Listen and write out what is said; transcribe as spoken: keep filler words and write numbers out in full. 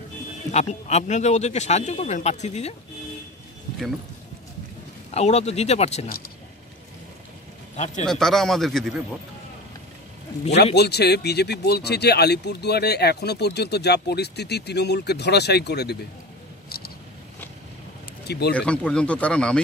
আপনাদের ওদেরকে সাহায্য করবেন প্রার্থী দিতে? কেন? আর ওরা তো দিতে পারছে না। না, তারা আমাদেরকে দিবে ভোট। ওরা বলছে, বিজেপি বলছে যে আলিপুরদুয়ারে এখনো পর্যন্ত যা পরিস্থিতি তৃণমূলকে ধরাশায়ী করে দেবে। কি বলবেন? এখন পর্যন্ত তারা নামেই।